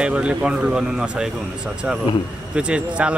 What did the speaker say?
ड्राइभरले कन्ट्रोल गर्नु नसकेको हुनसक्छ। अब त्यो चाहिँ चालक।